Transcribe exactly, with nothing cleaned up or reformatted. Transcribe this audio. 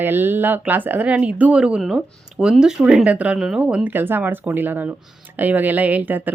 ಎಲ್ಲ ಕ್ಲಾಸ್ ಅಂದರೆ ನಾನು ಇದುವರೆಗೂ ಒಂದು ಸ್ಟೂಡೆಂಟ್ ಹತ್ರನೂ ಒಂದು ಕೆಲಸ ಮಾಡಿಸ್ಕೊಂಡಿಲ್ಲ ನಾನು. ಇವಾಗೆಲ್ಲ ಹೇಳ್ತಾ ಇರ್ತಾರೆ.